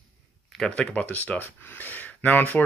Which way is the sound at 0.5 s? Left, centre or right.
Centre.